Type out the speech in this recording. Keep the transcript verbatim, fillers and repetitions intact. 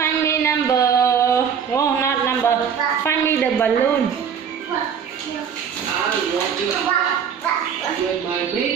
Find me number. Oh, not number. Find me the balloon. I want to when my.